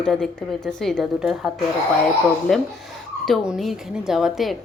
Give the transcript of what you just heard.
দেখতে পাইতেছে, এই দাদুটার হাতে আর পায়ে প্রবলেম। তো উনি এখানে যাওয়াতে।